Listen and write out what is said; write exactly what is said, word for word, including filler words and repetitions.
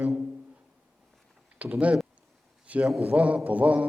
Що до неї є увага, повага.